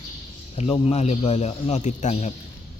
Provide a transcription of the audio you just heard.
พัดลมมาเรียบร้อยแล้วรอติดตั้งครับ